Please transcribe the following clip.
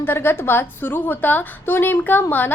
अंतर्गत वाद सुरू होता तो नेमका माना.